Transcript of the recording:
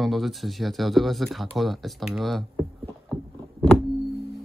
都是磁吸的，只有这个是卡扣的 SW2。